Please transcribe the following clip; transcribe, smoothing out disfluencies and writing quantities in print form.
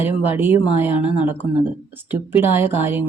വടിയുമായാണ് നടക്കുന്നത്. സ്റ്റുപ്പിഡായ കാര്യങ്ങൾ.